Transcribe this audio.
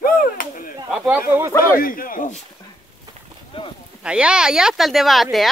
Allá, allá está el debate.